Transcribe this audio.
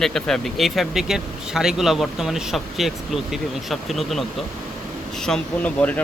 একটা ফ্যাব্রিক। এই ফ্যাব্রিকের শাড়িগুলো বর্তমানে সবচেয়ে এক্সক্লুসিভ এবং সবচেয়ে নতুনত্ব। সম্পূর্ণ বডিটার।